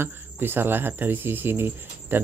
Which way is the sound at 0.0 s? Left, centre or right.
Right.